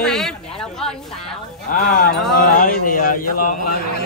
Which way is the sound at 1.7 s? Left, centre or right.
Left.